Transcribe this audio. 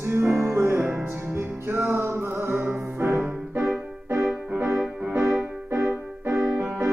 To end to become a friend.